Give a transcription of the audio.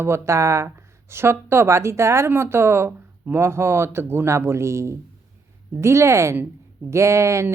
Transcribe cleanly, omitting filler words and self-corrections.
মানবতা, সত্যবাদিতার মতো মহৎ গুণাবলী। দিলেন জ্ঞান।